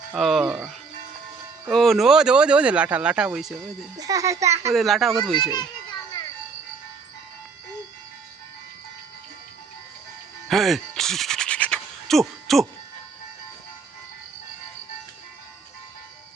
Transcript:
ও, ও, no, দে, ও দে, ও দে, লাটা, লাটা বইছে, ও দে। ও দে, লাটা ওগত বইছে। হেই, চু, চু।